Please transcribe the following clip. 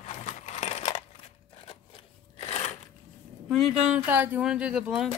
When you're done with that, do you want to do the balloon?